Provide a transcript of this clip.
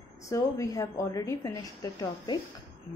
So we have already finished the topic.